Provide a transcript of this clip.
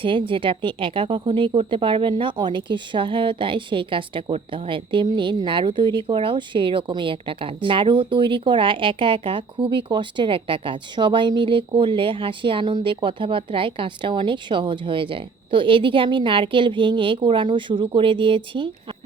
যেটা আপনি একা কখনোই করতে পারবেন না, অনেকের সহায়তায় সেই কাজটা করতে হয়। তেমনি নাড়ু তৈরি করাও সেই রকমই একটা কাজ। নাড়ু তৈরি করা একা একা খুবই কষ্টের একটা কাজ। সবাই মিলে করলে হাসি আনন্দে কথাবার্তায় কাজটা অনেক সহজ হয়ে যায়। তো এদিকে আমি নারকেল ভেঙে কোরানো শুরু করে দিয়েছি।